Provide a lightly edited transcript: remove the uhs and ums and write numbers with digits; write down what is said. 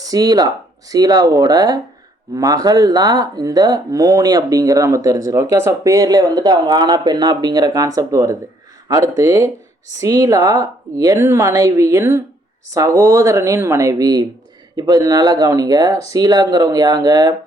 ஷீலாவோட மகள் தான் இந்த மோனி அப்படிங்கிறத நம்ம தெரிஞ்சுக்கிறோம். ஓகே, ஸோ பேர்லேயே வந்துட்டு அவங்க ஆனா பெண்ணா அப்படிங்கிற கான்செப்ட் வருது. அடுத்து ஷீலா என் மனைவியின் சகோதரனின் மனைவி. இப்போ இது நல்லா கவனிங்க. ஷீலாங்கிறவங்க யாங்க?